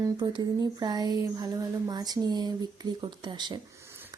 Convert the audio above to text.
প্রতিদিনই প্রায় ভালো ভালো মাছ নিয়ে বিক্রি করতে আসে।